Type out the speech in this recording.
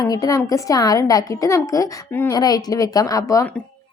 വാങ്ങിയിട്ട് നമുക്ക് സ്റ്റാർ ഉണ്ടാക്കിയിട്ട് നമുക്ക് റേറ്റിൽ വെക്കാം. അപ്പോൾ.